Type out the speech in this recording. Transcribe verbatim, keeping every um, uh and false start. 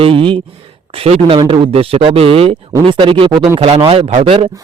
সেই সেই টুর্নামেন্টের উদ্দেশ্যে। তবে উনিশ তারিখে প্রথম খেলা নয় ভারতের।